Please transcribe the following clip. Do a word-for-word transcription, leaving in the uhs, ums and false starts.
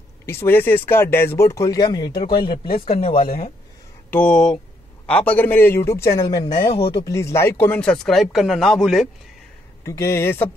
इस वजह से इसका डैशबोर्ड खोल के हम heater coil replace करने वाले हैं। तो आप अगर मेरे यूट्यूब चैनल में नए हो तो please like comment subscribe करना ना भूले, क्योंकि ये सब।